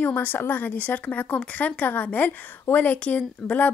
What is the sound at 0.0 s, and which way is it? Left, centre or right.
Speech, left.